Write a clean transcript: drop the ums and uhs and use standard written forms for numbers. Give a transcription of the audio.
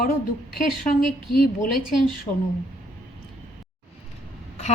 বড় দুঃখের সঙ্গে কি বলেছেন শোনো।